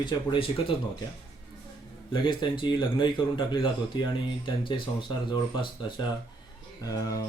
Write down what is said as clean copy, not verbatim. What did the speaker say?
पुढे शिकतच नव्हत्या. लगेच त्यांची लग्नही करून टाकली जात होती आणि त्यांचे संसार जवळपास अशा.